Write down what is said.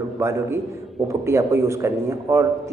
बालों की, वो पुट्टी आपको यूज़ करनी है। और।